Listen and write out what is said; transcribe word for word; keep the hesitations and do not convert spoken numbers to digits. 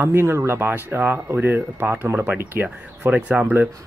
സാമ്യങ്ങളുള്ള ഭാഷ ആ ഒരു പാർട്ട് നമ്മൾ പഠിക്കുക. For example.